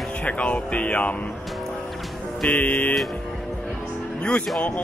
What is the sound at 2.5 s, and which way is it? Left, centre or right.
Music, left.